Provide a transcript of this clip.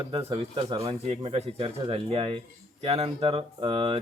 बद्दल सविस्तर सर्वांची एकमेकाशी चर्चा झालेली आहे. त्यानंतर.